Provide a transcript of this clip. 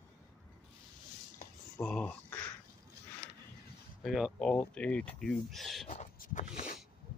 Fuck. I got all day tubes.